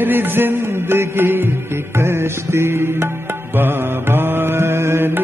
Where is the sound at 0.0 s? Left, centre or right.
Right.